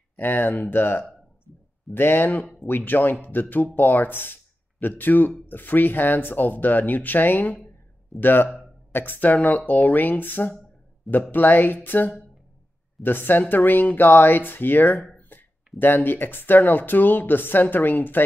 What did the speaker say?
And then we joined the two parts, the two free hands of the new chain, the external O-rings, the plate, the centering guides here, then the external tool, the centering